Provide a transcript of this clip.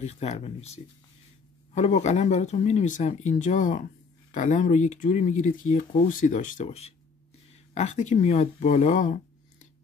تر بنویسید. حالا با قلم براتون می نویسم. اینجا قلم رو یک جوری می‌گیرید که یه قوسی داشته باشه. وقتی که میاد بالا.